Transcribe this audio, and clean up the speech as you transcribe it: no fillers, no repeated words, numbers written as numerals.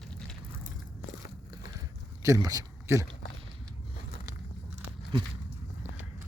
Gelin bakayım, gelin.